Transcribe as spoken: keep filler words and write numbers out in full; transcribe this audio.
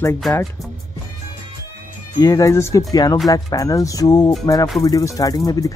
Like that. ये है guys इसके piano black panels जो मैंने आपको वीडियो के स्टार्टिंग में भी दिखाया।